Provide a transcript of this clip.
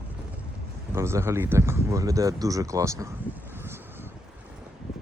Взагалі так виглядає дуже класно.